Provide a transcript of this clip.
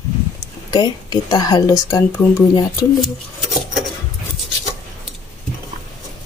Oke, kita haluskan bumbunya dulu.